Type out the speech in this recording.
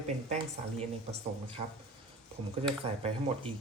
เป็นแป้งสาลีอเนกประสงค์นะครับ ผมก็จะใส่ไปทั้งหมดอีก